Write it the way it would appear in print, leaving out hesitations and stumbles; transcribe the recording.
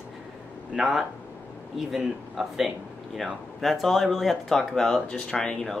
Not even a thing, you know. That's all I really have to talk about, just trying to, you know,